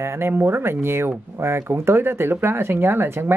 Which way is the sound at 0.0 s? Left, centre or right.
Right.